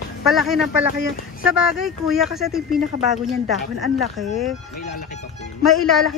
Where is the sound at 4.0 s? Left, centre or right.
Centre.